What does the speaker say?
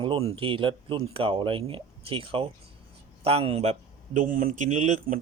รุ่นที่รถรุ่นเก่าอะไรเงี้ยที่เขา ตั้งแบบดุมมันกินลึกๆมัน